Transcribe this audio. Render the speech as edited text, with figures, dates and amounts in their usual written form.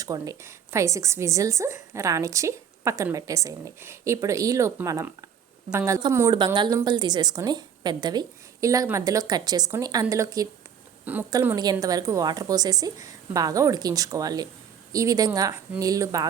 5-6 whistles రానిచ్చి పక్కన పెట్టేసేయండి. ఇప్పుడు ఈలోపు మనం ఒక 3 బంగాళదుంపలు తీసేసుకొని పెద్దవి ఇలా మధ్యలో కట్ చేసుకొని అందులోకి ముక్కలు మునిగేంత వరకు వాటర్ పోసేసి బాగా ఉడికించుకోవాలి. ఈ విధంగా నీళ్ళు బాగా.